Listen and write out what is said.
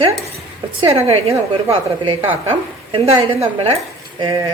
കുറച്ച് നേരം കഴിഞ്ഞ് നമുക്കൊരു പാത്രത്തിലേക്ക് ആക്കാം. എന്തായാലും നമ്മളെ